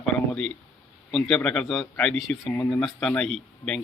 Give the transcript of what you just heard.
व्यापारामध्ये कोणत्या प्रकारचा कायदेशीर संबंध नसतानाही बँक.